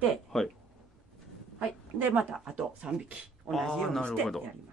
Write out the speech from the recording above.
て、はい。はい。でまたあと3匹同じようにしてやります。